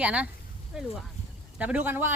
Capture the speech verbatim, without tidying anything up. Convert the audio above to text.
นะ ไม่รู้อะ แต่ไปดูกันว่า